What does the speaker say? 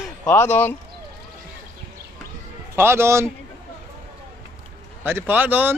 Pardon. Pardon. Hadi pardon.